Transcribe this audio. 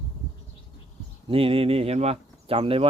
นี่ นี่ นี่ เห็นบ่ จำได้บ่